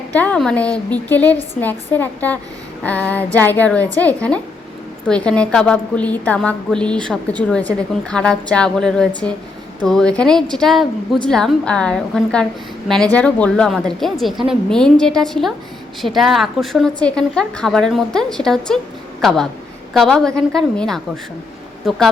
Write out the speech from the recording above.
একটা মানে বিকেলের স্ন্যাক্সের একটা জায়গা রয়েছে এখানে। তো এখানে কাবাবগুলি, তামাকগুলি সব কিছু রয়েছে। দেখুন খারাপ চা বলে রয়েছে। তো এখানে যেটা বুঝলাম আর ওখানকার ম্যানেজারও বললো আমাদেরকে যে এখানে মেন যেটা ছিল সেটা আকর্ষণ হচ্ছে এখানকার খাবারের মধ্যে, সেটা হচ্ছে কাবাব। কাবাব এখানকার মেন আকর্ষণ। তো।